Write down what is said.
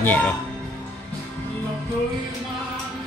Nhẹ rồi.